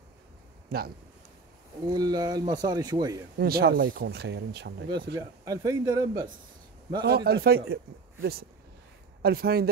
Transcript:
نعم. والمصاري شوية. ان شاء الله يكون خير، ان شاء الله. بس 2000 درهم بس، ما أريد 2000 بس، 2000.